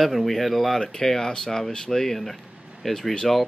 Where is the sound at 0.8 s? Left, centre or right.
Centre.